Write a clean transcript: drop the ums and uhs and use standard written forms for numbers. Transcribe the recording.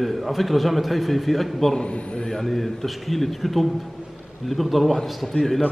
على فكرة جامعة حيفا في أكبر يعني تشكيلة كتب اللي بيقدر الواحد يستطيع يلاقي.